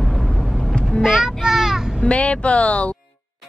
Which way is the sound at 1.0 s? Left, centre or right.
Centre.